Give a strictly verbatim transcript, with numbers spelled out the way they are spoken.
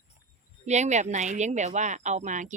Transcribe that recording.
เลี้ยงแบบไหนเลี้ยงแบบว่าเอามากิน